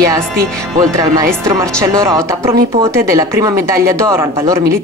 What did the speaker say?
Asti, oltre al maestro Marcello Rota, pronipote della prima medaglia d'oro al valor militare.